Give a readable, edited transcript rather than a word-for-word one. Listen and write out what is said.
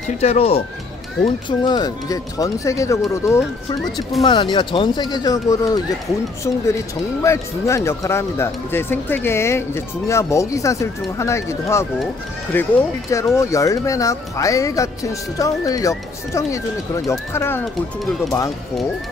실제로 곤충은 이제 전 세계적으로도 풀무치뿐만 아니라 전 세계적으로 이제 곤충들이 정말 중요한 역할을 합니다. 이제 생태계의 이제 중요한 먹이사슬 중 하나이기도 하고, 그리고 실제로 열매나 과일 같은 수정해주는 그런 역할을 하는 곤충들도 많고,